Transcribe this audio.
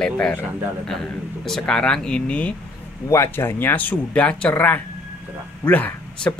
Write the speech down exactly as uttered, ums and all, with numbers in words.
Letter. Sandal letter Nah, ini. Sekarang ini wajahnya sudah cerah. Cerah. Lah.